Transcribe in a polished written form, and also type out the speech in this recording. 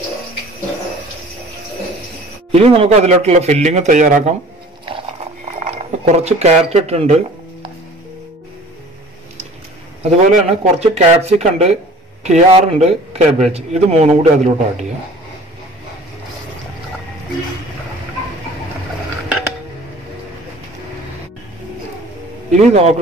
ഇനി നമുക്ക് അതിലോട്ടുള്ള ഫില്ലിങ് തയ്യാറാക്കാം. കുറച്ച് ക്യാരറ്റ് ഇട്ടിട്ടുണ്ട്, അതുപോലെ തന്നെ കുറച്ച് ക്യാപ്സിക്കം ഉണ്ട്, കിയാറുണ്ട്, കാബേജ്. ഇത് മൂന്നും കൂടി അതിലോട്ട് ആഡ് ചെയ്യാം. ഇനി നമുക്ക്